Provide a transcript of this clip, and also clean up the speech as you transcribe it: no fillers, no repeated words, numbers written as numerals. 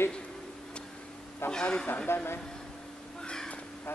ทำท่าที่สามได้ไหม